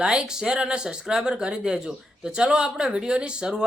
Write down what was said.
Like, share અને subscriber કરી દેજો. તો ચલો, આપણે વિડીયોની શરૂઆત.